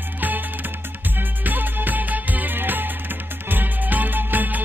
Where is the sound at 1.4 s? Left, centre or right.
Right.